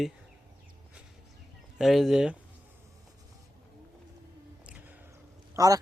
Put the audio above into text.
এই যে আর।